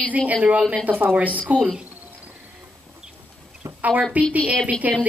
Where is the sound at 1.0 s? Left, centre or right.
Right.